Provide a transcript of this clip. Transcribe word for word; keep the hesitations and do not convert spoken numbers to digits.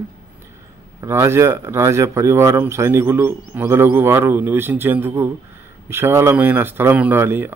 రాజ రాజ పరివారం, సైనికులు మొదలగు వారు నివసించేందుకు విశాలమైన స్థలం ఉండాలి.